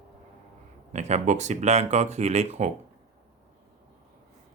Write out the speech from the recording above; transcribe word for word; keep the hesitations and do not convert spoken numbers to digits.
นะครับบวกสิบล่างก็คือเลขหก